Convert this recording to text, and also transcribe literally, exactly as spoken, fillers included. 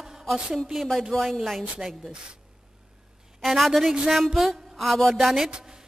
or simply by drawing lines like this. Another example, I've done it.